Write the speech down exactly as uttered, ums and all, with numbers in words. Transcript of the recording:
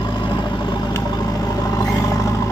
(no speech)